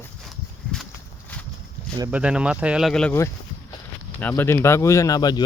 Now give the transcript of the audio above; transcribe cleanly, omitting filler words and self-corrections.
એટલે બધાના માથા અલગ અલગ હોય ને આ બધીને ભાગવું છે ને આ બાજુ.